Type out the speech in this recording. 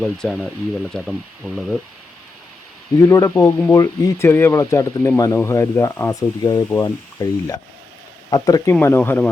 പതിച്ചാണ് ഈ വെള്ളച്ചാട്ടം ഉള്ളത്. ഇതിലൂടെ പോകുമ്പോൾ ഈ ചെറിയ വെള്ളച്ചാട്ടത്തിന്റെ മനോഹാരിത ആസ്വദിക്കാതെ പോകാൻ കഴിയില്ല. അത്രയ്ക്കും മനോഹരമാണ്.